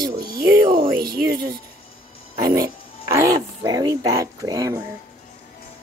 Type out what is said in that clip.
You always uses, I mean, I have very bad grammar.